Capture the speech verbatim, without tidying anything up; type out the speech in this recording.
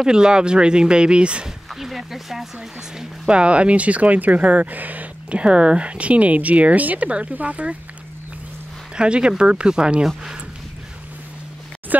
Sophie loves raising babies. Even if they're sassy like this thing. Well, I mean, she's going through her her teenage years. Can you get the bird poop off her? How'd you get bird poop on you? So